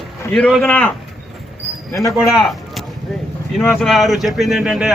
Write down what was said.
ఈ రోజున నిన్న కూడా శ్రీనివాసరావు గారు చెప్పింది ఏంటంటే,